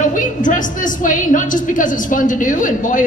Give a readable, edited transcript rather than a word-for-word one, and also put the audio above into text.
We dress this way not just because it's fun to do, and boy,